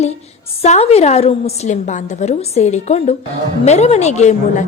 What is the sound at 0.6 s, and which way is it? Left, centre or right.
A woman's voice, left.